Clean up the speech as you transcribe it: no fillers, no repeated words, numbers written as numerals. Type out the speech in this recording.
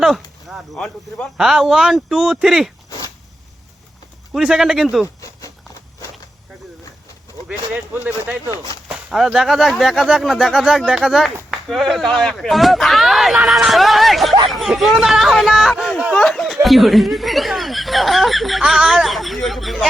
1 2 3 বল। হ্যাঁ, 1 2 3, 20 সেকেন্ডে কিন্তু। ও বেটে রেড ফুল দেবে তাই তো? আরে দেখা যাক, দেখা যাক না, দেখা যাক, দেখা যাক। কোনো দাঁড়া হয় না। আর।